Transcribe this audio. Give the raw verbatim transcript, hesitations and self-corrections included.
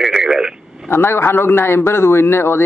Annaga waxaan ognahay in Beledweyne.